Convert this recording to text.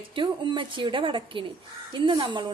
To ഉമ്മച്ചിയുടെ വടക്കിണി. ഇന്ന് നമ്മൾ